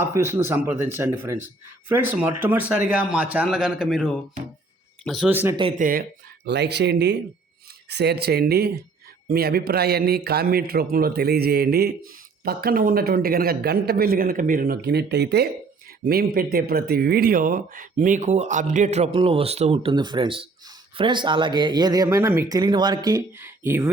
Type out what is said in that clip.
ఆఫీసును సంప్రదించండి friends. Friends, మొట్టమొదటిసారిగా మా ఛానల్ కనుక మీరు చూసినట్టయితే లైక్ చేయండి, షేర్ చేయండి, మీ అభిప్రాయాన్ని కామెంట్ రూపంలో తెలియజేయండి. పక్కన ఉన్నటువంటి కనుక గంట బెల్ కనుక మీరు నొక్కినట్టయితే మేము పెట్టే ప్రతి వీడియో మీకు అప్డేట్ రూపంలో వస్తూ ఉంటుంది ఫ్రెండ్స్. ఫ్రెండ్స్, అలాగే ఏదేమైనా మీకు తెలియని వారికి ఈ